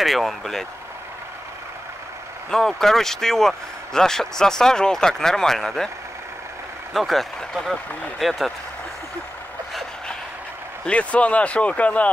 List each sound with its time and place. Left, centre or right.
0.0 s speech: centre
2.5 s speech: centre
6.9 s speech: centre
10.9 s speech: left